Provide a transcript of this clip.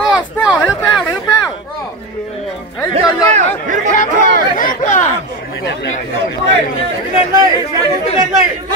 Sprawl, sprawl, hip out, hip out. There you go, young man. Hit him up, hip line. Look at that leg. Look at that leg.